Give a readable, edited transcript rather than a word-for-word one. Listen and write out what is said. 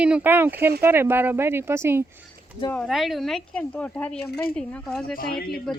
એનું કામ ખેલ કરે બારોબારી. પછી જો રાયડું નાખીએ ને તો ઢારી એમ બાંધી, નકર હજે કઈ એટલી બધી.